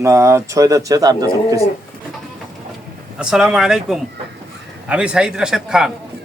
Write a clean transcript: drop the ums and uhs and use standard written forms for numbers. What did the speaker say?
না, 6 দাঁত 8 দাঁত উঠতেছে। আসসালামু আলাইকুম, আমি সাইদ রাশেদ খান।